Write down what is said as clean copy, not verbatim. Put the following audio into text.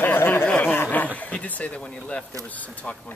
He did say that when he left, there was some talk among